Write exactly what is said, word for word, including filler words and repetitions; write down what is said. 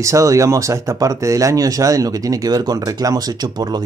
Digamos, a esta parte del año ya en lo que tiene que ver con reclamos hechos por los